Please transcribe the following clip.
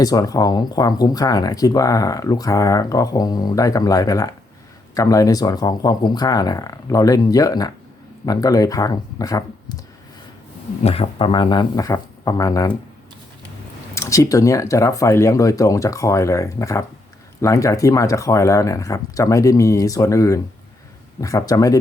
ในส่วนของความคุ้มค่านะคิดว่าลูกค้าก็คงได้กำไรไปละ กำไรในส่วนของความคุ้มค่านะเราเล่นเยอะนะ มันก็เลยพังนะครับ ประมาณนั้นนะครับ ประมาณนั้น ชิปตัวนี้จะรับไฟเลี้ยงโดยตรงจากคอยเลยนะครับ หลังจากที่มาจากคอยแล้วเนี่ยนะครับ จะไม่ได้มีส่วนอื่น นะครับ จะไม่ได้